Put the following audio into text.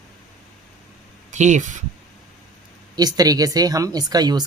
Thief. इस तरीके से हम इसका यूज़।